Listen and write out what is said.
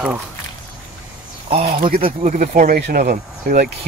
Oh, look at the formation of them. They're like